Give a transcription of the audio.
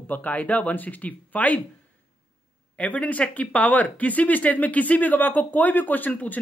बकायदा 165 evidence act की power किसी भी स्टेज में किसी भी गवाह को कोई भी क्वेश्चन पूछने।